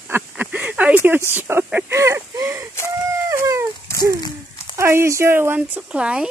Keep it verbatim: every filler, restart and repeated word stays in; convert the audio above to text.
Are you sure? Are you sure you want to climb?